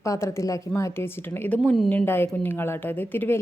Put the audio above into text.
പാത്രത്തിലാക്കി മാറ്റി വെച്ചിട്ടുണ്ട്. ഇത് മുന്നുണ്ടായ കുഞ്ഞുങ്ങളാട്ടോ. ഇത് ഇത്തിരി.